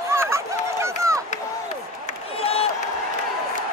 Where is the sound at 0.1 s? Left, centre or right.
Centre.